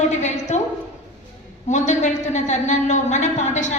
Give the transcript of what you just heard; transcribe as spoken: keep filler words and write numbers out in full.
తోటి వెళ్తూ ముందుకు వెళ్తున్న తరుణంలో మన పాఠశాల.